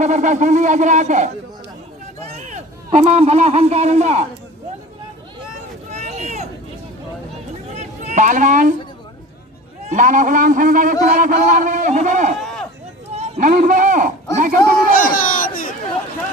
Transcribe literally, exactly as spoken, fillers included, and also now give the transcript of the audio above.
जबरदस्त हूंदी अॼु राति, तमामु भला फनकार हूंदा। पहलवान लाला गुलाम हुसैन वाला पहलवान खबर नवीद भयो।